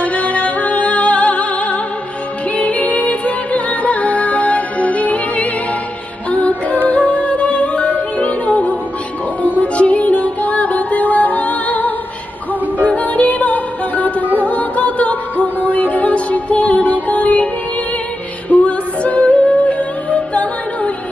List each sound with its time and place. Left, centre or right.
0.0 s music: left
18.7 s music: left